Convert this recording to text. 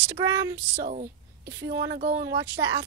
Instagram, so if you want to go and watch that after.